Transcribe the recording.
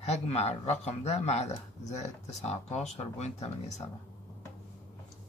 هجمع الرقم ده مع ده زائد 19.87.